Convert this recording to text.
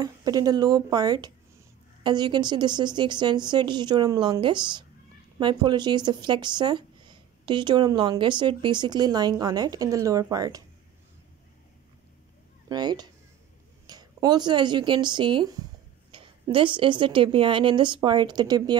But in the lower part, as you can see, this is the extensor digitorum longus. My apologies, the flexor digitorum longus. So it's basically lying on it in the lower part, right? Also, as you can see, this is the tibia, and in this part, the tibia